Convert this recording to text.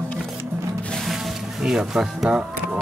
Y acá está.